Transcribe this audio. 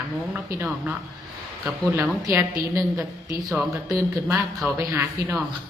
โมงเนาะพี่น้องเนาะ ก็พูดแล้วบางเทียตี 1กับตี 2ก็ตื่นขึ้นมาเข้าไปหาพี่น้อง